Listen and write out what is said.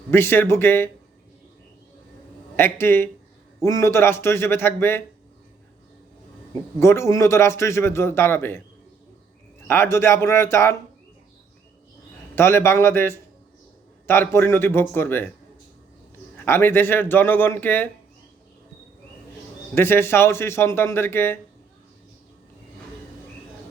বিশ্বের বুকে একটি উন্নত রাষ্ট্র হিসেবে থাকবে, উন্নত রাষ্ট্র হিসেবে দাঁড়াবে। আর যদি আপনারা চান, তাহলে বাংলাদেশ তার পরিণতি ভোগ করবে। আমি দেশের জনগণকে, দেশের সাহসী সন্তানদেরকে।